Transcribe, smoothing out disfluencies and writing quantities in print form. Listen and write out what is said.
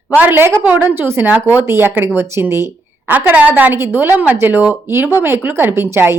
వారు లేకపోవడం చూసిన కోతి అక్కడికి వచ్చింది. అక్కడ దానికి దూలం మధ్యలో ఇనుప మేకులు కనిపించాయి.